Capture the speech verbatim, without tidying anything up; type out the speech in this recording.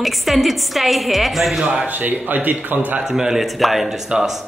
Extended stay here. Maybe not actually. I did contact him earlier today and just asked.